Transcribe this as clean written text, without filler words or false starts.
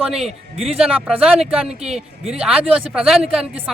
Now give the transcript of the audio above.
గిరిజన ప్రజానికానికి, ఆదివాసీ ప్రజానికానికి.